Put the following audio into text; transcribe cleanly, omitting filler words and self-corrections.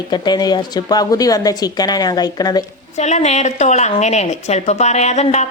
കഴിക്കട്ടെ എന്ന് വിചാരിച്ചു. പകുതി വന്ന ചിക്കനാണ് ഞാൻ കഴിക്കണത്. ചില നേരത്തോളം അങ്ങനെയാണ്, ചിലപ്പോൾ പറയാതെ.